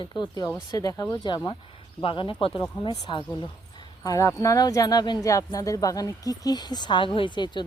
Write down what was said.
অতি অবশ্যই দেখাবো যে আমার বাগানে কত রকমের শাক হলো। আর আপনারাও জানাবেন যে আপনাদের বাগানে কি কি শাক হয়েছে।